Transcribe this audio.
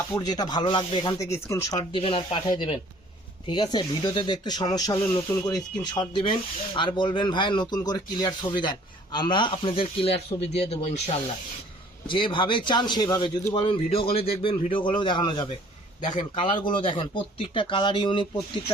কাপড় যেটা ভালো লাগবে এখান থেকে স্ক্রিনশট দিবেন আর পাঠিয়ে দেবেন, ঠিক আছে? ভিডিওতে দেখতে সমস্যা হলে নতুন করে স্ক্রিনশট দিবেন আর বলবেন ভাই নতুন করে ক্লিয়ার ছবি দেন, আমরা আপনাদের ক্লিয়ার ছবি দিয়ে দেবো ইনশাআল্লাহ। যেভাবে চান সেভাবে, যদি বলেন ভিডিও কলে দেখবেন, ভিডিও কলেও দেখানো যাবে। দেখেন কালারগুলো দেখেন, প্রত্যেকটা কালার ইউনিক, প্রত্যেকটা।